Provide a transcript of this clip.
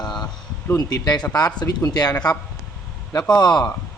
รุ่นติดไดสตาร์ทสวิตช์กุญแจนะครับ แล้วก็